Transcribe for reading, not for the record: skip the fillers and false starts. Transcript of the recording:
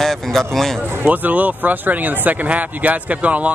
Half and got the win. Was it a little frustrating in the second half? You guys kept going along.